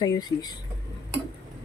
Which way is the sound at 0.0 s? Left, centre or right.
Centre.